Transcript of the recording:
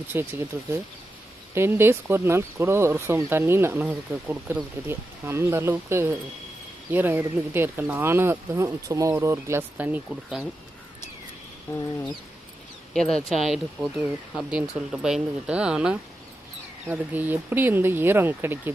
பிடிச்சி வச்சுக்கிட்டு இருக்கு. 10 டேஸ்க்கு ஒரு நாள் கூட ஒரு சொம் தண்ணி நான் அதுக்கு கொடுக்கறது கிடையாது. அந்த அளவுக்கு ஈரம் இருந்துக்கிட்டே இருக்கு. நானும் தான் சும்மா ஒரு ஒரு கிளாஸ் தண்ணி கொடுப்பேன். ஏதாச்சும் ஆகிட்டு போகுது அப்படின்னு சொல்லிட்டு பயந்துக்கிட்டு. ஆனால் அதுக்கு எப்படி இந்த ஈரம் கிடைக்கிது?